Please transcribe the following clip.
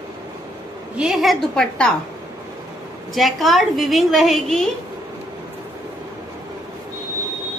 ये है दुपट्टा, Jaccard weaving रहेगी।